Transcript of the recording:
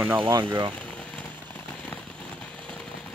Not long ago.